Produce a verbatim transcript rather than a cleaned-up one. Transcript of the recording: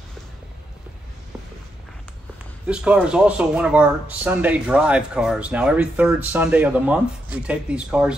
This car is also one of our Sunday drive cars. Now, every third Sunday of the month, we take these cars